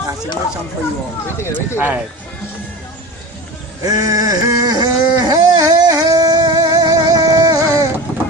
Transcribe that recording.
I sing a song for you all. All right. Hey, hey, hey, hey, hey.